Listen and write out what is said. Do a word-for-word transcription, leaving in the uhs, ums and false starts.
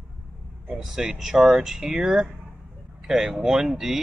I'm gonna say charge here. Okay, one D.